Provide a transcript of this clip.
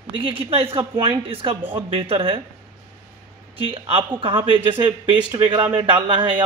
देखिए कितना इसका पॉइंट इसका बहुत बेहतर है कि आपको कहाँ पे जैसे पेस्ट वगैरह में डालना है या।